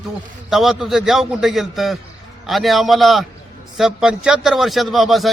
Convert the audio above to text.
तू तेव्हा तुझं देव कुठे गेलतं? आणि आम्हाला 75 वर्षात बाबासाहेब.